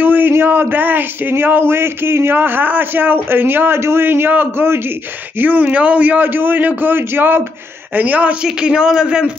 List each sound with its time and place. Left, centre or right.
0.0 s a sound: right
0.3 s a man's voice: right
1.3 s a man's voice: right
4.6 s a man's voice: right
5.4 s a man's voice: right
7.9 s a man's voice: right
8.5 s a man's voice: centre